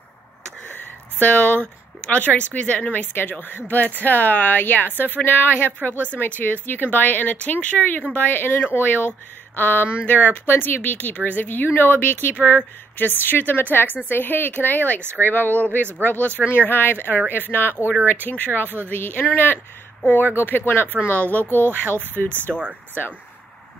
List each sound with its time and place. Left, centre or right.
0.7 s a woman's voice: left
15.0 s speech: right
15.2 s a woman's voice: left
16.4 s a woman's voice: left
21.6 s speech: right
22.5 s speech: centre